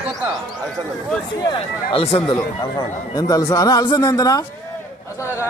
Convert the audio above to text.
అలసందలు ఎంత? అన్నా, అలసంద ఎంతనా?